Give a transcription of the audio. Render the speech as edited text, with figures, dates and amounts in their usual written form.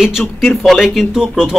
এই চুক্তির ফলে কিন্তু প্রথম